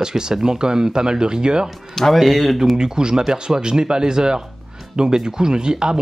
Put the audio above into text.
Parce que ça demande quand même pas mal de rigueur. Ah ouais. Et donc du coup, je m'aperçois que je n'ai pas les heures. Donc du coup, je me dis, ah bon,